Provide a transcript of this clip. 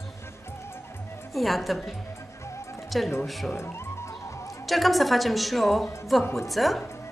Iată purcelușul. Încercăm să facem și o văcuță.